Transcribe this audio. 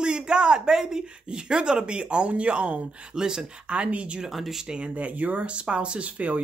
Leave God, baby, you're going to be on your own. Listen, I need you to understand that your spouse's failure